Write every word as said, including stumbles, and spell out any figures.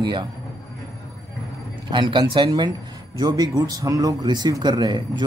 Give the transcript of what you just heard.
गया। And consignment जो भी गुड्स हम लोग रिसीव कर रहे हैं, जो।